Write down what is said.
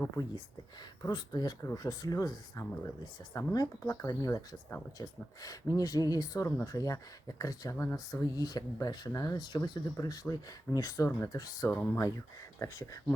Поїсти. Просто я ж кажу, що сльози саме лилися. Саме. Ну, я поплакала, мені легше стало, чесно. Мені ж і соромно, що я як кричала на своїх, як бешена, що ви сюди прийшли. Мені ж соромно, то ж сором маю. Так що.